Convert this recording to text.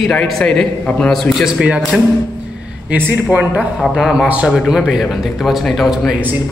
Right সাইডে আপনারা switches পেয়ে যাচ্ছেন। এসির পয়েন্টটা আপনারা মাস্টার বেডরুমে পেয়ে যাবেন। দেখতে পাচ্ছেন এটা হচ্ছে আপনার এসির।